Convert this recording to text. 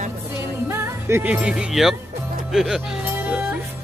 Yep.